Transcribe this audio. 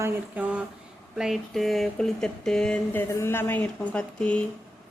வாங்கியிருக்கோம். ப்ளேட்டு, குழித்தட்டு, இந்த இதெல்லாமே வாங்கியிருக்கோம். கத்தி.